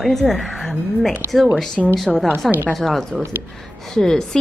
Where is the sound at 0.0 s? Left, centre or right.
Centre.